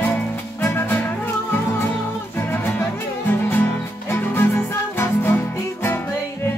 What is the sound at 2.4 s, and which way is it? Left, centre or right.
Music, left.